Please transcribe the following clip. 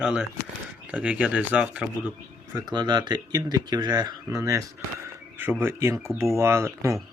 Але так як я десь завтра буду викладати індики вже на низ, щоб інкубували, ну,